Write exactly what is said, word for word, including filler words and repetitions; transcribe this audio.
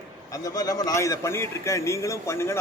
அந்த மாதிரி இல்லாமல் நான் இதை பண்ணிட்டு இருக்கேன், நீங்களும் பண்ணுங்கன்னு.